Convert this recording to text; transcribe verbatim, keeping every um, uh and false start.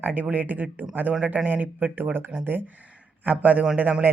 അടിപൊളിയായിട്ട് കിട്ടും. അതുകൊണ്ടിട്ടാണ് ഞാൻ ഇപ്പോൾ ഇട്ട് കൊടുക്കുന്നത്. അപ്പോൾ അതുകൊണ്ട് നമ്മൾ.